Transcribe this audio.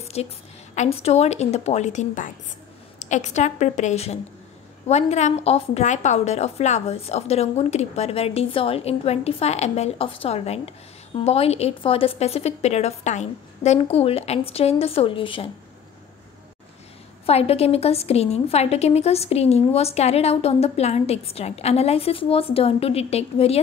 And stored in the polythene bags. Extract preparation. 1 gram of dry powder of flowers of the Rangoon creeper were dissolved in 25 ml of solvent. Boil it for the specific period of time, then cool and strain the solution. Phytochemical screening. Phytochemical screening was carried out on the plant extract. Analysis was done to detect various